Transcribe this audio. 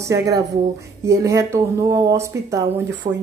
Se agravou e ele retornou ao hospital, onde foi